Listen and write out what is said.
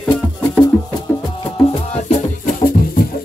(no speech)